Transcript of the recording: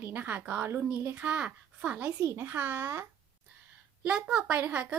นี้นะคะ ก็รุ่นนี้เลยค่ะ ฝาไล่สีนะคะ และต่อไปนะคะก็